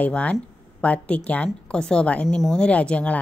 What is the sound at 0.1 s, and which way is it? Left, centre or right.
A woman's voice, left.